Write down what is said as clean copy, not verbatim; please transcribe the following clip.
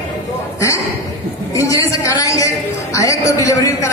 हैं? इंजीनियर से कराएंगे, एक तो डिलीवरी।